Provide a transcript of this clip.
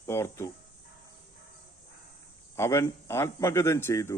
ഓർത്തു. അവൻ ആത്മഗതം ചെയ്തു.